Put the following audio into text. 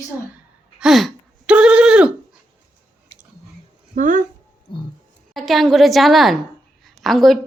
হ্যাঁ, তুরু তুরু তুরু তুরু। মা। কে আঙ্গুরে জ্বালান আঙ্গুর।